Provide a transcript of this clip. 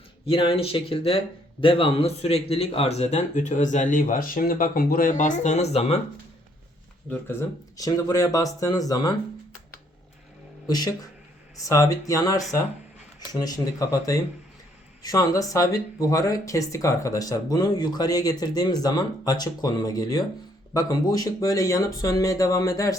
Yine aynı şekilde devamlı süreklilik arz eden ütü özelliği var. Şimdi bakın buraya bastığınız zaman, dur kızım. Şimdi buraya bastığınız zaman ışık sabit yanarsa, şunu şimdi kapatayım. Şu anda sabit buharı kestik arkadaşlar. Bunu yukarıya getirdiğimiz zaman açık konuma geliyor. Bakın bu ışık böyle yanıp sönmeye devam ederse